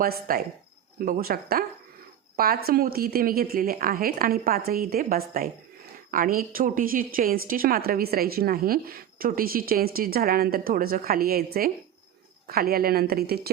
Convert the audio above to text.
बसताय. बघू शकता, 5 मोती इथे मी घेतलेले आहेत आणि 5ही इथे बसताय. आणि एक छोटीशी चेन स्टिच मात्र विसरायची नाही. छोटीशी चेन स्टिच झाल्यानंतर थोडंसं खाली यायचं आहे. खाली आल्यानंतर इथे.